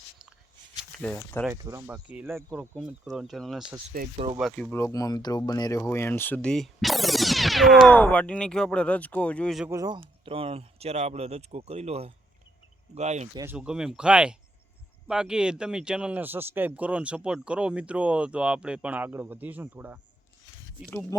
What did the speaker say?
એટલે ધરાય ઢોરા. બાકી લાઈક કરો, કોમેન્ટ કરો, ચેનલને સબસ્ક્રાઈબ કરો. બાકી બ્લોગમાં મિત્રો બને રહો એન્ડ સુધી. મિત્રો, વાટી નાખ્યો આપણે રજકો, જોઈ શકો છો. ત્રણ ચેરા આપણે રજકો કરી લો. ગાય ભેંસો ગમે એમ ખાય. બાકી તમે ચેનલને સબસ્ક્રાઈબ કરો અને સપોર્ટ કરો મિત્રો, તો આપણે પણ આગળ વધીશું થોડા યુટ્યુબમાં.